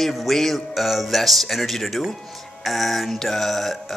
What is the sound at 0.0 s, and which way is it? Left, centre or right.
A man's voice, centre.